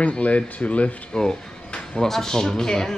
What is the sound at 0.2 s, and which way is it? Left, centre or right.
Speech, left.